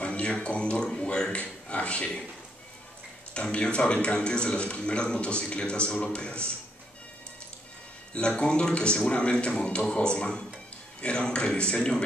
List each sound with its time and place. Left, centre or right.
0.0 s speech: left
3.3 s speech: centre
8.1 s speech: centre